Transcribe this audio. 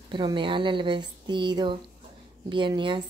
Pero me ala el vestido. Viene así.